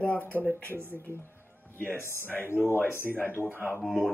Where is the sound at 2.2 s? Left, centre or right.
Left.